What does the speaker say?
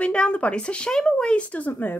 Down the body. It's a shame her waist doesn't move.